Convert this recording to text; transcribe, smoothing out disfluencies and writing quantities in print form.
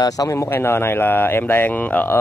61N này là em đang ở.